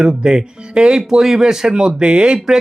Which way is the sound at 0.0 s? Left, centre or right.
Right.